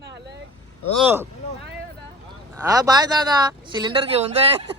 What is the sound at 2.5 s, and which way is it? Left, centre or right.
Speech, centre.